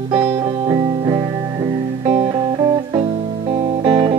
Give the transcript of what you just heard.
(no speech)